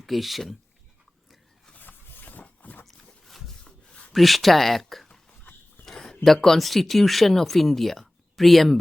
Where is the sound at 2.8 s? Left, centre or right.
Centre.